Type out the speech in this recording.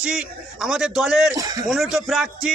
আমাদের দলের মনোনীত প্রার্থী।